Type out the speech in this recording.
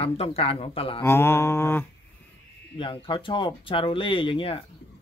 ความต้องการของตลาด อ๋อ อย่างเขาชอบชาโรเล่อย่างเงี้ย